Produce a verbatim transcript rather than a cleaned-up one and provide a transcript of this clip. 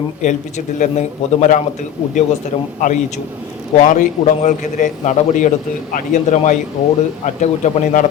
ഏൽപ്പിച്ചിട്ടില്ലെന്ന് പൊതുമരാമത്ത് ഉദ്യോഗസ്ഥരും അറിയിച്ചു. ക്വാറി ഉടമകൾക്കെതിരെ നടപടിയെടുത്ത് അടിയന്തരമായി റോഡ് അറ്റകുറ്റപ്പണി നട.